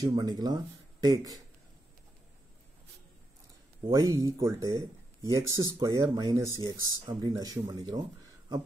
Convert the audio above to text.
பண்ணிக்கலாம். Take y equal to x square minus x அப்படின்னு assume பண்ணிக்கிறோம்.